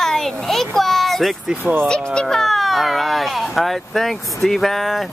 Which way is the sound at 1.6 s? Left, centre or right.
Right.